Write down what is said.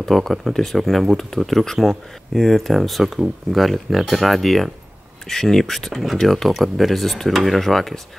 To, kad, nu, tiesiog nebūtų tų triukšmų ir ten visokių galit net ir radiją šnypšt dėl to, kad be rezistorių yra žvakės.